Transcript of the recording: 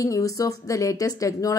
Use of the latest technology.